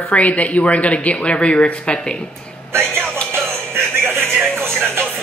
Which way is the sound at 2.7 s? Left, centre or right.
Right.